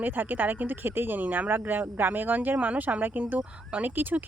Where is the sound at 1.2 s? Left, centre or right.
Right.